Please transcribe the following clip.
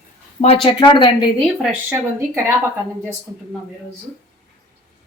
మా చెట్లాడదండి ఇది, ఫ్రెష్గా ఉంది. కరివేపాకు అన్నం చేసుకుంటున్నాం ఈరోజు.